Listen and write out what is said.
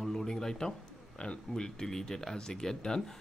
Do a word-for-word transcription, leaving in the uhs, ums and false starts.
Downloading right now, and we'll delete it as they get done.